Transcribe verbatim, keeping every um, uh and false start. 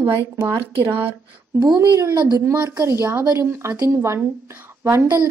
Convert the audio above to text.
வார்க்கிறார். பூமியிலுள்ள துன்மார்க்கர் யாவரும் அதின் வண்டல்.